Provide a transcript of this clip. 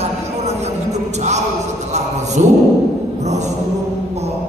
Orang yang hidup jauh setelah Rasulullah.